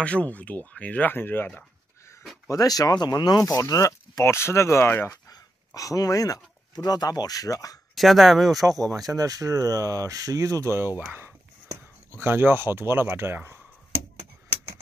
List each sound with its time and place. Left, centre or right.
0.0 s speech: centre
2.4 s speech: left
5.8 s speech: left
7.9 s speech: centre
9.1 s speech: right